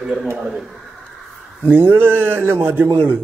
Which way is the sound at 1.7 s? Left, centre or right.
Right.